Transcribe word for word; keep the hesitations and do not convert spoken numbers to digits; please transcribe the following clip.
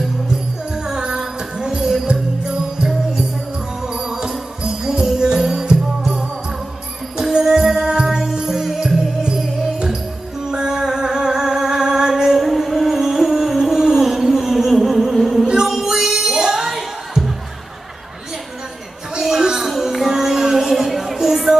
ให้บุญจงได้สนองให้เงินทอง ไหล มา หนึ่ง ลุงวี โอ้ย เรียกอยู่นั่นเนี่ย จะไม่มา สิ่งใด ที่ส